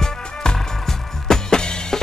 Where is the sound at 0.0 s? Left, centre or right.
Centre.